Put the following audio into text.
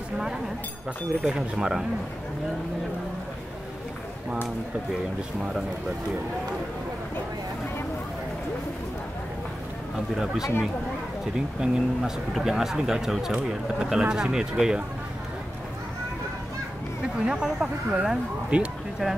Semarang ya. Rasanya mirip kayak yang di Semarang. Mantep ya yang di Semarang ya berarti ya. Hampir habis ini. Jadi pengen nasi gudeg yang asli nggak jauh-jauh ya, ke Tegal aja sini ya juga ya. Ibunya kalau pagi jualan di Jalan.